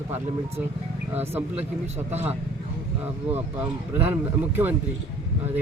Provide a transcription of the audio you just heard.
पार्लमेंटचं संपलं की मी स्वतः प्रधान मुख्यमंत्री.